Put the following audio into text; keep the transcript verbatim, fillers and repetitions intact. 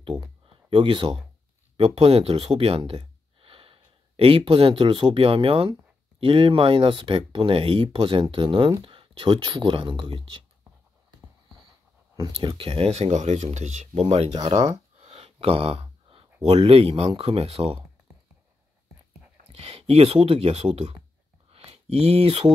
또 여기서 몇 퍼센트를 소비한대? A 퍼센트를 소비하면 일 마이너스 백분의 A 퍼센트는 저축을 하는 거겠지. 음, 이렇게 생각을 해주면 되지. 뭔 말인지 알아? 그러니까 원래 이만큼에서 이게 소득이야, 소득. 이